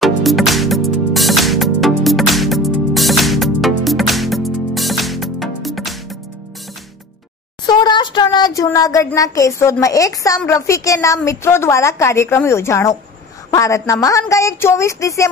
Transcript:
સૌરાષ્ટ્રના જૂનાગઢના કેશોદમાં એક શામ રફીકે નામ મિત્રો દ્વારા કાર્યક્રમ યોજાણો. ભારતના મહાન ગાયક 24 ડિસેમ્બર.